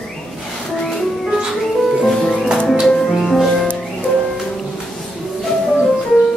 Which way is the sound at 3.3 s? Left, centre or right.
Centre.